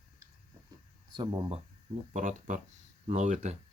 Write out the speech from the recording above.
Це бомба. Ну, пора тепер налити.